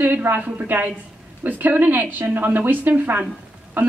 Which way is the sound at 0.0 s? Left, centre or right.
Right.